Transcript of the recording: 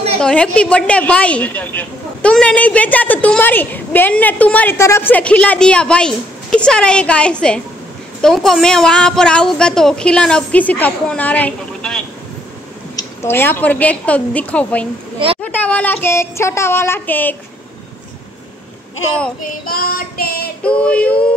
तो happy birthday भाई। तुमने नहीं भेजा तो तुम्हारी बहन ने तुम्हारी तरफ से खिला दिया भाई। ऐसा रहेगा ऐसे तो उनको मैं वहां पर आऊंगा तो खिलाना। अब किसी का फोन आ रहा है तो यहाँ पर केक तो दिखाओ भाई, छोटा वाला केक, छोटा वाला केक। तो to you.